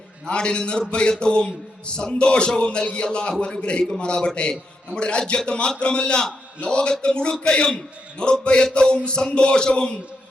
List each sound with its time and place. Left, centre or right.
0.3 s a man's voice: left